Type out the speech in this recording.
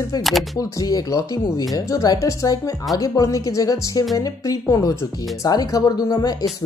सिर्फ एक डेडपूल 3 एक लौती मूवी है जो राइटर स्ट्राइक में आगे बढ़ने की जगह 6 महीने प्रीपोन्ड हो चुकी है। सारी खबर दूंगा मैं इस।